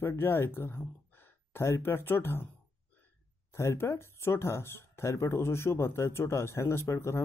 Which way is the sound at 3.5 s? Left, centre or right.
Left.